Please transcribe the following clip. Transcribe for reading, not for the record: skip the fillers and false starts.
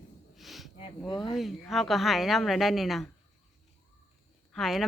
โอ้ยเฮาก็หายน้ำเลยได้นี่นะ หายนำ